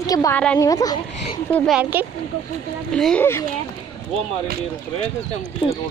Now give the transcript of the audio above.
के 12 नहीं, मतलब दोपहर के। वो हमारे लिए रुक रहे हैं जैसे हम।